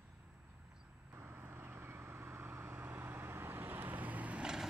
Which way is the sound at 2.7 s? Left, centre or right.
Right.